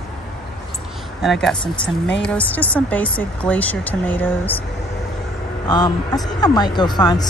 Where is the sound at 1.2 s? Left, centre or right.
Centre.